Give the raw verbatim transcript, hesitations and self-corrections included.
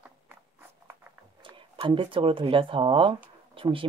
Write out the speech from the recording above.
반대쪽으로 돌려서 중심.